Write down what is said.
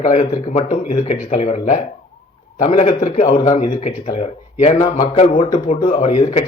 கழகத்திற்கு மட்டும் எதிர்க்கட்சி தலைவர் அல்ல, தமிழகத்திற்கு அவர்தான் எதிர்க்கட்சி தலைவர். ஏன்னா மக்கள் ஓட்டு போட்டு அவர் எதிர்க்கட்சி.